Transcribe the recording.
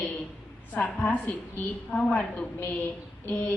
สัพพสิทธิภวันตุเม เอ